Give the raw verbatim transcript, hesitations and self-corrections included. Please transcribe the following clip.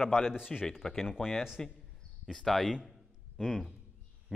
Trabalha desse jeito. Para quem não conhece, está aí um.